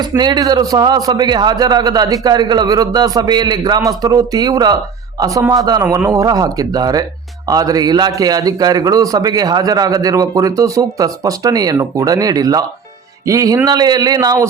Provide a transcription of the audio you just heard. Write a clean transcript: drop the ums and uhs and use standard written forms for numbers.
ನೀಡಿದರೂ ಸಹ ಸಭೆಗೆ ಹಾಜರಾಗದ ಅಧಿಕಾರಿಗಳ ವಿರುದ್ಧ ಸಭೆಯಲ್ಲಿ ಗ್ರಾಮಸ್ಥರು ತೀವ್ರ ಅಸಮಾಧಾನವನ್ನು ಹೊರಹಾಕಿದ್ದಾರೆ. ಆದರೆ ಇಲಾಖೆಯ ಅಧಿಕಾರಿಗಳು ಸಭೆಗೆ ಹಾಜರಾಗದಿರುವ ಕುರಿತು ಸೂಕ್ತ ಸ್ಪಷ್ಟನೆಯನ್ನು ಕೂಡ ನೀಡಿಲ್ಲ. ಈ ಹಿನ್ನೆಲೆಯಲ್ಲಿ ನಾವು